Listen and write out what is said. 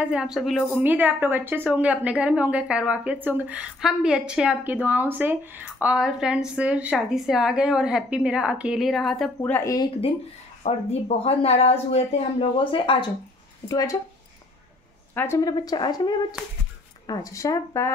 आप सभी लोग, उम्मीद है आप लोग अच्छे से होंगे, अपने घर में होंगे, खैर वाफियत से होंगे। हम भी अच्छे हैं आपकी दुआओं से। और फ्रेंड्स शादी से आ गए और हैप्पी मेरा अकेले रहा था पूरा एक दिन और ये बहुत नाराज़ हुए थे हम लोगों से। आ जाओ बेटू, आ जाओ, आ जाओ मेरा बच्चा, आ जाओ मेरा बच्चा, आ जाओ, शाबाश।